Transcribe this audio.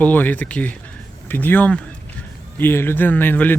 Пологий такий підйом. І людина на інвалідному.